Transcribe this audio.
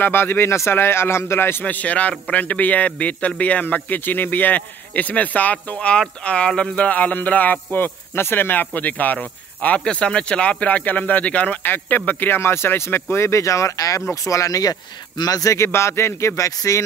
बाजी भी नस्ल है अल्हम्दुलिल्लाह। इसमें शेरा प्रिंट भी है, बीतल भी है, मक्की चीनी भी है। इसमें 7 तो 8 अल्हम्दुलिल्लाह आपको नस्लें मैं आपको दिखा रहा हूँ, आपके सामने चला फिरा के अल्हम्दुलिल्लाह दिखा रहा हूँ। एक्टिव बकरियाँ माशाअल्लाह, इसमें कोई भी जानवर ऐब नुक्स वाला नहीं है। मज़े की बात है, इनकी वैक्सीन।